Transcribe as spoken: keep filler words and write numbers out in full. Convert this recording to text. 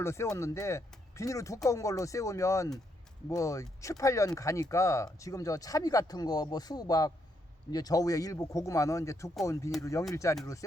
세웠는데 비닐을 두꺼운 걸로 세우면 뭐 칠, 팔 년 가니까 지금 저 차비 같은 거 뭐 수박 이제 저 위에 일부 고구마는 이제 두꺼운 비닐을 영 일짜리로.